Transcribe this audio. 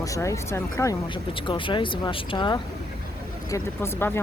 Gorzej, w całym kraju może być gorzej, zwłaszcza kiedy pozbawią.